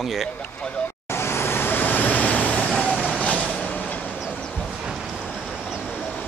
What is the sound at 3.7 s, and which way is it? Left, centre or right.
Train, left.